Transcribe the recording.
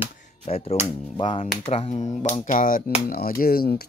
ដែលទ្រង់បានត្រាស់បង្កើតឲ្យយើង។